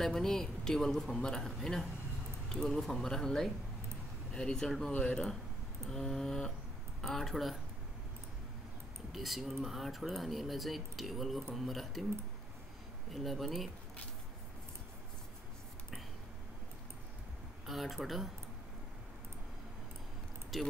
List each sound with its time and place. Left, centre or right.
0.0 s a man's voice: centre
9.1 s speech: centre
13.1 s speech: centre
17.6 s speech: centre
20.5 s speech: centre